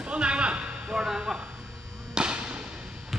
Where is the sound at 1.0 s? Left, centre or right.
Centre.